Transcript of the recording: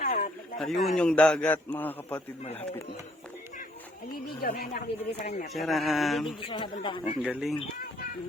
Ayun yung dagat, mga kapatid, malapit na. Nagbibideo, may anak bibigay sa kanya. Charan! Nagbibideo siya habang daan. Ang galing.